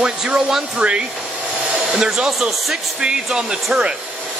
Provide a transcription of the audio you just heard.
0.013, and there's also 6 feeds on the turret.